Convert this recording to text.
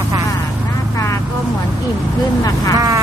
ค่ะ หน้าตาก็เหมือนอิ่มขึ้นนะคะ ค่ะ